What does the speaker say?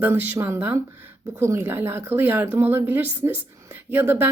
Danışmandan bu konuyla alakalı yardım alabilirsiniz. Ya da ben